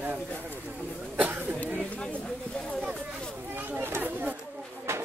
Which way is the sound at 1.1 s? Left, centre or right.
Right.